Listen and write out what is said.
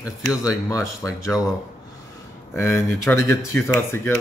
It feels like mush, like Jell-O. And you try to get two thoughts together.